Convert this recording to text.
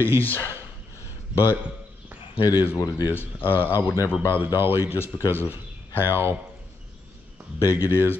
But it is what it is. I would never buy the dolly just because of how big it is.